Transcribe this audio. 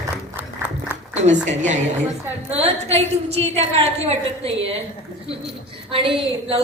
नमस्कार, या या या. नमस्कार. नथ काही तुमची त्या काळातली वाटत नाहीये आणि ब्लाऊज.